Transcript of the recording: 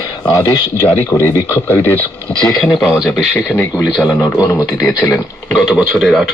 আদেশ জারি করে বিক্ষোভকারীদের যেখানে পাওয়া যাবে সেখানেই গুলি চালানোর অনুমতি দিয়েছিলেন। গত বছরের 18